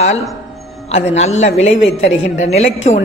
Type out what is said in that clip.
அது நல்ல விளைவை தருகின்ற நிலைக்கு.